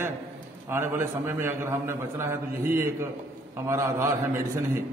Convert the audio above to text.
आने वाले समय में अगर हमने बचना है तो यही एक हमारा आधार है, मेडिसिन ही।